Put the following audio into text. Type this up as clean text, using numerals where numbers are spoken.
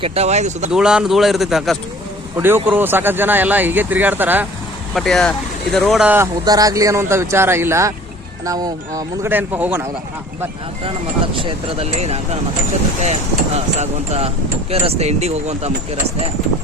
ಕೆಟ್ಟವ ಇದು ಸುತ್ತ ಧೂಳಾನು ಧೂಳ ಇರ್ತೈತೆ ಸಾಕಷ್ಟು. ಯುವಕರು ಸಾಕಷ್ಟು ಜನ ಎಲ್ಲ ಹೀಗೆ ತಿರುಗಾಡ್ತಾರ. ಬಟ್ ಇದು ರೋಡ ಉದ್ಧಾರ ಆಗ್ಲಿ ಅನ್ನುವಂಥ ವಿಚಾರ ಇಲ್ಲ. ನಾವು ಮುಂದ್ಗಡೆ ಏನಪ್ಪ ಹೋಗೋಣ, ಹೌದಾ? ನಾಗಠಾಣ ಮತಕ್ಷೇತ್ರದಲ್ಲಿ ನಾಗಠಾಣ ಮತಕ್ಷೇತ್ರಕ್ಕೆ ಸಾಗುವಂತ ಮುಖ್ಯ ರಸ್ತೆ, ಇಂಡಿಗೆ ಹೋಗುವಂತ ಮುಖ್ಯ ರಸ್ತೆ.